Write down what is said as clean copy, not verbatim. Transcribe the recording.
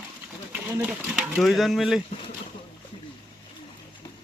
দুইজন মিলে।